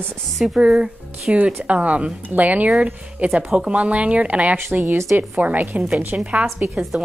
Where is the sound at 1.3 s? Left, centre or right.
Right.